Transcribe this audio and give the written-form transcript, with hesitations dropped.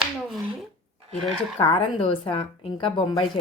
ఈరోజు కారం దోశ ఇంకా బొంబాయి.